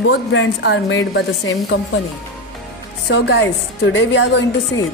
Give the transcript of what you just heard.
Both brands are made by the same company. So guys, today we are going to see